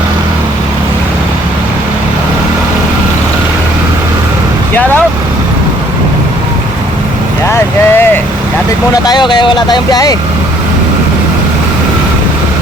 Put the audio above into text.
Shout out! Yan, eh, hatid muna tayo kaya wala tayong biyahe.